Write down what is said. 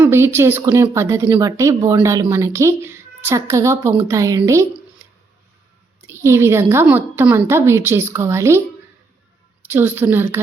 Beat చేసుకునే పద్ధతిని బట్టి బోండాలు మనకి చక్కగా పొంగుతాయండి. ఈ విధంగా మొత్తం అంతా బీట్ చేసుకోవాలి. చూస్తున్నారు కదా.